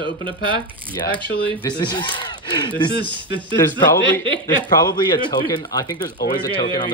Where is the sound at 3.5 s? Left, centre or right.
Centre.